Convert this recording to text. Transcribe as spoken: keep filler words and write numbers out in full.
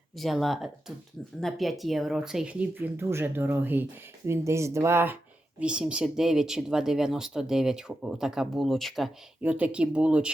Взяла е, тут на п'ять євро. Цей хліб, він дуже дорогий. Він десь два вісімдесят дев'ять чи два дев'яносто дев'ять, така булочка. І отакі булочки.